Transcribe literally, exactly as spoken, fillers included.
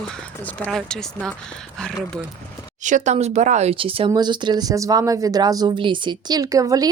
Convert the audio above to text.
Збираючись на гриби. Що там збираючися, ми зустрілися з вами відразу в лісі. Тільки в ліс.